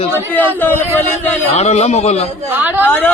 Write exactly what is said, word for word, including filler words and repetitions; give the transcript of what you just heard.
ఆడోళ్ళ మొగోళ్ళ?